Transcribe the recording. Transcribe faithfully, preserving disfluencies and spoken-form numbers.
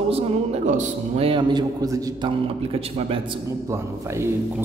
Usando o negócio. Não é a mesma coisa de estar um aplicativo aberto em segundo plano. Vai.